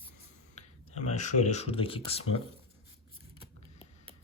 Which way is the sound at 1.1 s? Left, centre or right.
Left.